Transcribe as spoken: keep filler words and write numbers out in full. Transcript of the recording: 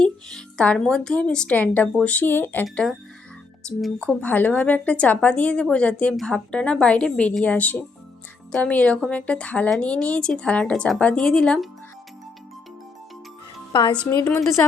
তার মধ্যে আমি স্ট্যান্ডটা বসিয়ে একটা খুব ভালোভাবে একটা চাপা দিয়ে দেবো, যাতে ভাপটা না বাইরে বেরিয়ে আসে। তো আমি এরকম একটা থালা নিয়ে নিয়েছি, থালাটা চাপা দিয়ে দিলাম। পাঁচ মিনিট মতো চাপা।